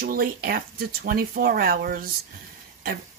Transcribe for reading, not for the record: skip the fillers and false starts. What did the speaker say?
Usually after 24 hours,